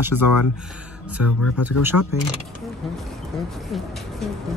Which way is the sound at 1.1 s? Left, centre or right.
Left.